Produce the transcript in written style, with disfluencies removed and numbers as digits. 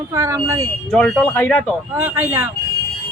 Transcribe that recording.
তো আরাম লাগে। জল টল খাইরা তো? ও, খাইলাম।